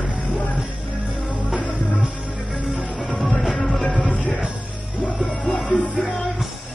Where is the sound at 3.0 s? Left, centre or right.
Centre.